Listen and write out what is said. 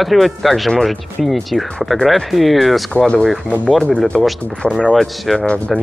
Также можете пинить их фотографии, складывая их в мудборды для того, чтобы формировать в дальнейшем.